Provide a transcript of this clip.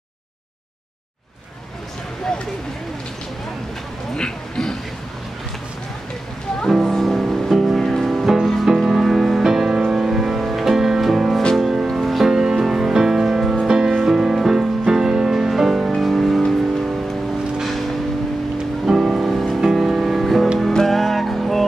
Come back home.